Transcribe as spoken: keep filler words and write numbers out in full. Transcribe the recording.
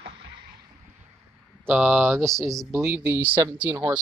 Uh, this is, I believe, the seventeen horse.